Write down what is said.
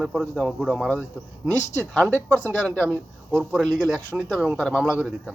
পরে যদি আমার গরুটা মারা যেত, নিশ্চিত 100% গ্যারান্টি আমি ওর উপরে লিগেল অ্যাকশন নিতাম এবং তারা মামলা করে দিতাম।